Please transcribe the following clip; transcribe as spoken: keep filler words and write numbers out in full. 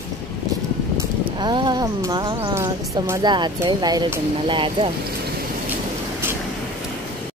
आमा कस्तो मजा आएको छ है बाहिर घुम्नलाई आज।